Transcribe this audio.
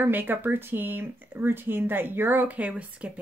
Makeup routine that you're okay with skipping.